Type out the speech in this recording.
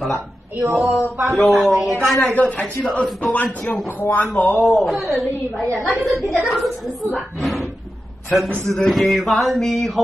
了。哎呦，哎呦，我刚才那个才去了20多万，几很宽哦。这里哎呀，那个是人家那个是城市吧？城市的夜晚霓虹。